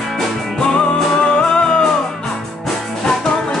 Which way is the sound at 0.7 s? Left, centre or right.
Left.